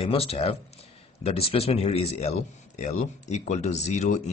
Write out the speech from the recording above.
I must have the displacement here is L equal to 0.